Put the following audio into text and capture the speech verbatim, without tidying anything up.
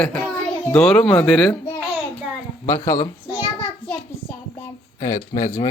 Doğru mu Derin? Evet, doğru. Bakalım. Siyah bak yapışırdım. Evet, mercimek.